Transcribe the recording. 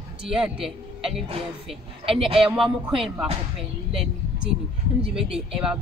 Deɛ ɛdɛ ɛne deɛ ɛfɛ. Ɛnɛ ɛyɛ mo a mo queen baako pɛ, Lenny Genie. Ɛne dwumadie ɛba.